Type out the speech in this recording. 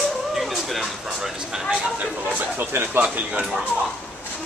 You can just go down to the front row and just kind of hang out there for a little bit. Till 10 o'clock, and you go anywhere you want.